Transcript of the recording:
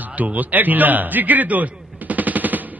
दोस्त। एकदम जिगरी दोस्त।